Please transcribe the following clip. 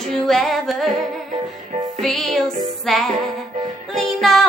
You ever feel sad? Lean